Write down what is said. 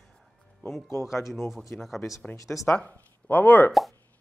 Vamos colocar de novo aqui na cabeça pra gente testar. Ô amor!